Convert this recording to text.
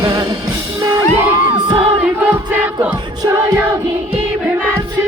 나의 손을 꼭 잡고 조용히 입을 맞추.